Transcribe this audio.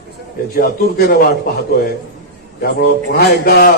याची आतुरतेनं वाट पाहतोय. त्यामुळं पुन्हा एकदा.